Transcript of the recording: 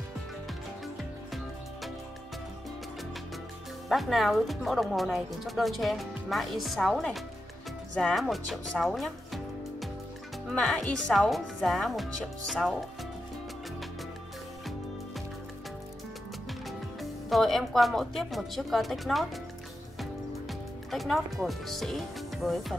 Bác nào yêu thích mẫu đồng hồ này thì chốt đơn cho em mã I6 này, giá 1,6 triệu nhé. Mã I6 giá 1,6 triệu. Rồi em qua mẫu tiếp một chiếc Technos. Technos của Thụy Sĩ với phần